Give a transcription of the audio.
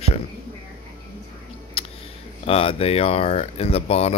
They are in the bottom.